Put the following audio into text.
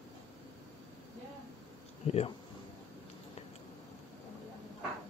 Yeah.